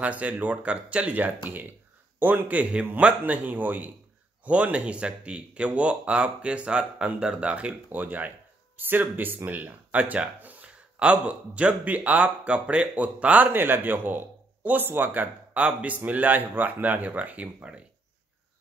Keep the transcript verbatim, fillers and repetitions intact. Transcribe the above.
से लौट कर चली जाती है। उनके हिम्मत नहीं होई हो नहीं सकती कि वो आपके साथ अंदर दाखिल हो जाए, सिर्फ बिस्मिल्लाह। अच्छा, अब जब भी आप कपड़े उतारने लगे हो उस वक्त आप बिस्मिल्लाहिर्रहमानिर्रहीम पढ़ें।